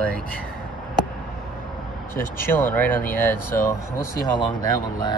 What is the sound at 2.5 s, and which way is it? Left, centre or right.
Speech, centre.